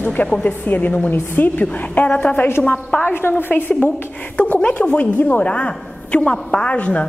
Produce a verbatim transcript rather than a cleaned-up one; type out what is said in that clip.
Do que acontecia ali no município era através de uma página no Facebook. Então, como é que eu vou ignorar que uma página